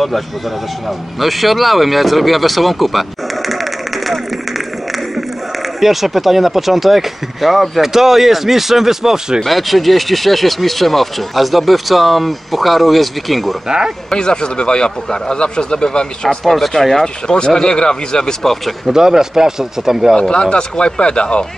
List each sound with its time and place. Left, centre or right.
1.2 s speech: centre
5.8 s speech: centre
7.8 s speech: centre
9.4 s speech: centre
13.7 s speech: right
14.1 s a man's voice: left
16.4 s speech: centre
17.6 s a man's voice: left
18.9 s speech: centre
20.2 s speech: left